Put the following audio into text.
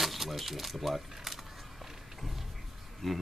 This last year, the black.